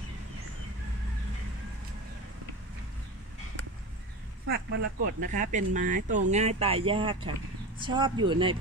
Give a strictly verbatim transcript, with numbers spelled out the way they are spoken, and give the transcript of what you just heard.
ฝักมรกตนะคะ เป็นไม้โตง่ายตายยากค่ะ ชอบอยู่ใน